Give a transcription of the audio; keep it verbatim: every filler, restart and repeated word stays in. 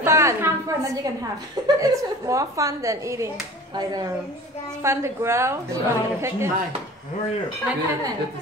Fun. Come first, then you can have. It's more fun than eating. I know. It's fun to grow. It's fun to pick it. Hi. Who are you? Good, good.